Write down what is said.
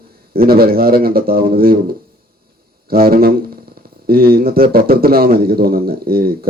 ഇതിന് പരിഹാരം കണ്ടെത്താവുന്നതേ ഉള്ളൂ. കാരണം ഈ ഇന്നത്തെ പത്രത്തിലാണെന്ന് എനിക്ക് തോന്നുന്നത്, ഈ